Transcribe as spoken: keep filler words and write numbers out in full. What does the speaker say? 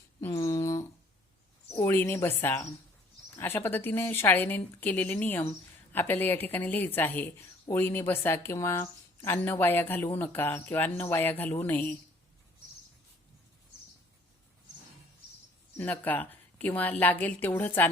अं, ओळीने बसा. अशा पद्धतीने शाळेने केलेले नियम आपल्याला या ठिकाणी लिहायचं आहे. ओळीने बसा किंवा अन्न वाया घालवू नका किंवा अन्न वाया घालवू नये नका किंवा लागेल तेवढंच.